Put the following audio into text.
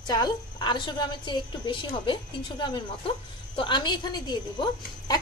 চাল, 250 গ্রামের চেয়ে একটু বেশি হবে, 300 গ্রামের মতো। তো আমি এখানে দিয়ে দিব 1